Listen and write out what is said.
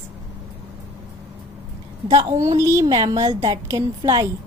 The only mammal that can fly.